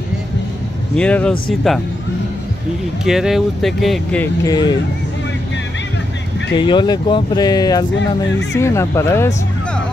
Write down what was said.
Mire, Rosita, ¿y quiere usted que yo le compre alguna medicina para eso? No.